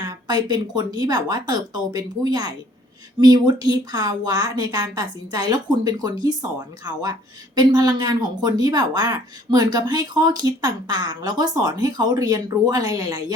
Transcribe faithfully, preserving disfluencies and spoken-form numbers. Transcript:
ไปเป็นคนที่แบบว่าเติบโตเป็นผู้ใหญ่ มีวุฒิภาวะในการตัดสินใจแล้วคุณเป็นคนที่สอนเขาอะเป็นพลังงานของคนที่แบบว่าเหมือนกับให้ข้อคิดต่างๆ แล้วก็สอนให้เขาเรียนรู้อะไรหลาย ๆ